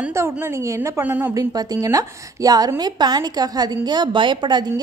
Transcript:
வந்த உடனே நீங்கள் என்ன பண்ணணும் அப்படின்னு பார்த்தீங்கன்னா, யாருமே பேனிக் ஆகாதீங்க, பயப்படாதீங்க.